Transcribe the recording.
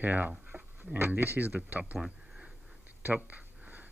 And this is the top one. The top.